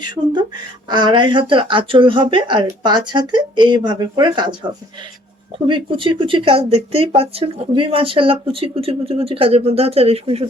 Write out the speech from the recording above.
সুন্দর। 2.5 হাতের আঁচল হবে আর 5 হাতে এইভাবে করে কাজ হবে। খুবই কুচি কুচি কাজ দেখতেই পাচ্ছেন, খুবই মাশাআল্লাহ কুচি কুচি কুচি কুচি কাজের মধ্যে আছে রেশমি।